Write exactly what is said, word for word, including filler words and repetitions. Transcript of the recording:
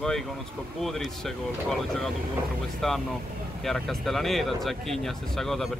Poi conosco Budris, col quale ho giocato contro quest'anno, che era a Castellaneta, Zacchigna stessa cosa.